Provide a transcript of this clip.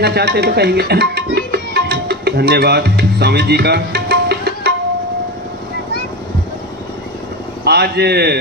चाहते तो कहेंगे। धन्यवाद स्वामी जी का। आज।